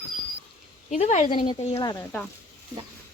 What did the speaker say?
ഇത് വഴുതനങ്ങ തൈകളാണ് കേട്ടോ. ഇതാ.